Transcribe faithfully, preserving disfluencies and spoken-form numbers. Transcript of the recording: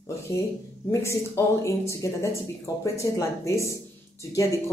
Okay, mix it all in together. Let it be incorporated like this to get the